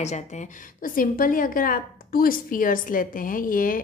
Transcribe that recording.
जाते हैं। तो सिंपली अगर आप टू स्फीयर्स लेते हैं, ये।